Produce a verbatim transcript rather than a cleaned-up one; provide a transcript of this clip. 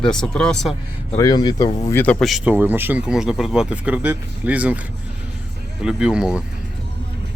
Одеса траса, район Віта, Віта Почтовий. Машинку можна придбати в кредит, лізинг, любі умови.